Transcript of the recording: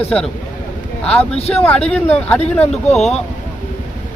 చేశారు. ఆ విషయం అడిగినందుకు.